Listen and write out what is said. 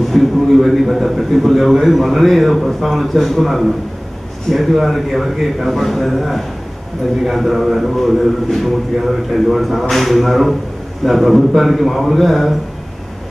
గుర్తింపు ఇవన్నీ పెద్ద పట్టింపులు లేవు. కానీ మొన్ననే ఏదో ప్రస్తావన వచ్చి అనుకున్నాను. ఏంటి వారికి ఎవరికి కనపడలేదా? రజనీకాంతరావు గారు, లేదా కృష్ణమూర్తి గారు, ఇట్లాంటి వాళ్ళు చాలామంది ఉన్నారు. ప్రభుత్వానికి మామూలుగా.